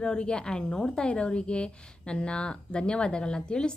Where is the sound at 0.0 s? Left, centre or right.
Centre.